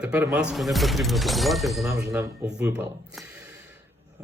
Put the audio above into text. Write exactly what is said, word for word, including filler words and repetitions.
Тепер маску не потрібно купувати, вона вже нам випала.